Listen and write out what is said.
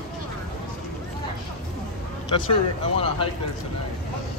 That's where I want to hike there tonight.